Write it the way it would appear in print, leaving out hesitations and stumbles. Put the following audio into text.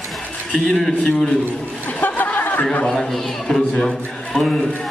귀를 기울이고 제가 말한 거 좀 들어주세요. 오늘.